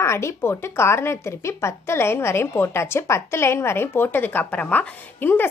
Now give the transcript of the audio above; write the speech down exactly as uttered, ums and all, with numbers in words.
அடி போட்டு கார்னர் திருப்பி பத்து லைன் வரையும் போட்டாச்சு. பத்து லைன் வரையும் போட்டதுக்கு அப்புறமா இந்த